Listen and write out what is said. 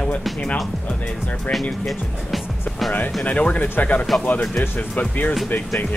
What came out of it is our brand new kitchen. So. All right, and I know we're going to check out a couple other dishes, but beer is a big thing here.